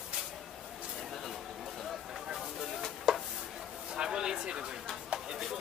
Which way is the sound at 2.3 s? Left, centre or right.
Centre.